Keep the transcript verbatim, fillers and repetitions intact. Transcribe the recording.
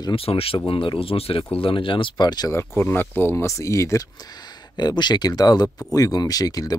Sonuçta bunları uzun süre kullanacağınız parçalar, korunaklı olması iyidir. E, bu şekilde alıp uygun bir şekilde.